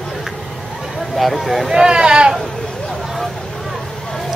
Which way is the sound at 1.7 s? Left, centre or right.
Right.